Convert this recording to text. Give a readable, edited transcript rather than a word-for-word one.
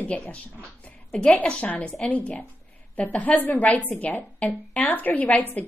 A get yashan? A get yashan is any get that the husband writes a get, and after he writes the